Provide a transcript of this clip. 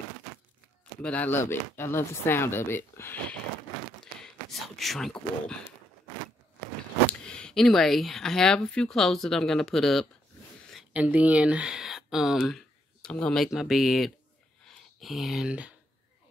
But I love it. I love the sound of it. So tranquil. Anyway, I have a few clothes that I'm going to put up. And then I'm going to make my bed. And